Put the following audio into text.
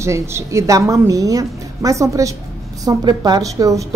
Gente, e da maminha, mas são preparos que eu estou.